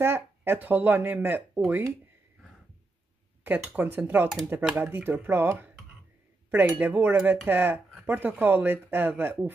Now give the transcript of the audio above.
E të holloni me ujë këtë koncentratin të përgatitur pra prej levoreve të portokallit edhe.